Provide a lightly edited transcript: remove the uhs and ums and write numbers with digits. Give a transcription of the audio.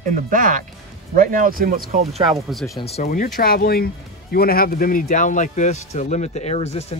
In the back, right now it's in what's called the travel position. So when you're traveling, you want to have the bimini down like this to limit the air resistance.